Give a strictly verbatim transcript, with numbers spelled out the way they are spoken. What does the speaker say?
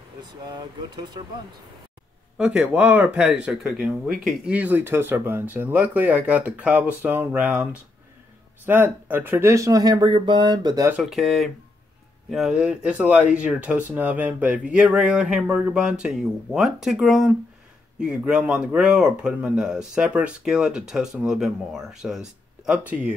Let's uh, go toast our buns. Okay, while our patties are cooking, we could easily toast our buns. And luckily I got the cobblestone rounds. It's not a traditional hamburger bun, but that's okay. You know, it, it's a lot easier to toast in the oven, but if you get regular hamburger buns and you want to grill them, you can grill them on the grill or put them in a separate skillet to toast them a little bit more. So it's up to you.